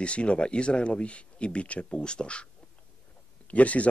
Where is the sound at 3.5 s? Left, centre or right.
Left.